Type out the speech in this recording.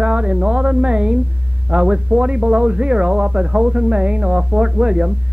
Out in northern Maine with 40 below zero up at Houlton, Maine, or Fort William.